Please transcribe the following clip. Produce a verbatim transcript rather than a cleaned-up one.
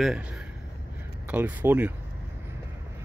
That California.